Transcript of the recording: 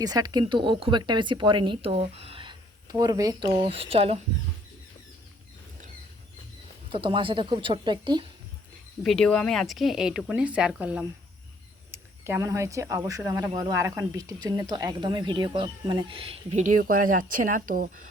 T shirt কিন্তু ও খুব একটা বেশি পরেনি, তো পরবে। তো চলো, তো তোমার সাথে খুব ছোট্ট একটি ভিডিও আমি আজকে এইটুকুনি শেয়ার করলাম। কেমন হয়েছে অবশ্যই তোমরা বলো। আর এখন বৃষ্টির জন্য তো একদমই ভিডিও করা যাচ্ছে না, তো।